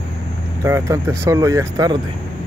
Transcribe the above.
Está bastante solo, ya es tarde.